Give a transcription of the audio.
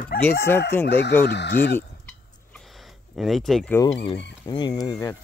Get something, they go to get it. And they take over. Let me move out.